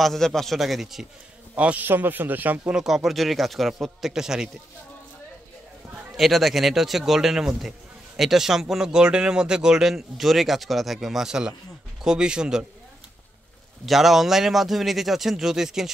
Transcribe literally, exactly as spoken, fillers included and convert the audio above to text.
পাঁচ হাজার পাঁচশো টাকা দিচ্ছি। অসম্ভব সুন্দর, সম্পূর্ণ কপার জরির কাজ করা প্রত্যেকটা শাড়িতে। এটা দেখেন, এটা হচ্ছে গোল্ডেনের মধ্যে, এটা সম্পূর্ণ গোল্ডেনের মধ্যে গোল্ডেন জরির কাজ করা থাকবে। মাশাআল্লাহ, খুবই সুন্দর। যারা অনলাইনের মাধ্যমে নিতে চাচ্ছেন দ্রুত স্ক্রিন।